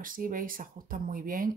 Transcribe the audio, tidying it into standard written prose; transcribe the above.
Así veis, se ajusta muy bien.